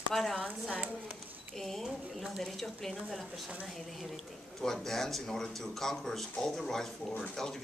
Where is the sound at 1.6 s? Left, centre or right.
Centre.